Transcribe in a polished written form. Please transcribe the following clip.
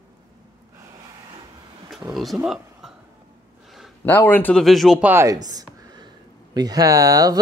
Close them up. Now we're into the visual pieds. We have